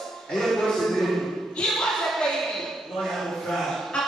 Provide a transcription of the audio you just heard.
Ɛyɛ Mose bere mu. He was a baby. Na ɔyɛ abɔfra.